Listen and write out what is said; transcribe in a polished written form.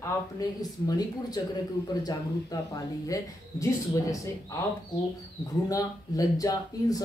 आपने इस मणिपुर चक्र के ऊपर जागरूकता पा ली है, जिस वजह से आपको घृणा, लज्जा, इन सब।